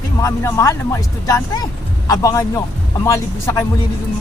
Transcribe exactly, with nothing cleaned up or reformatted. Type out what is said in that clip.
Mga minamahal ng mga estudyante, abangan nyo ang mga libre sakay muli ni Don.